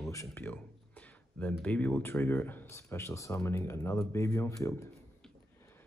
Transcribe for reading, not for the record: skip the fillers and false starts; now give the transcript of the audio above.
Evolution PO. Then baby will trigger, special summoning another baby on field.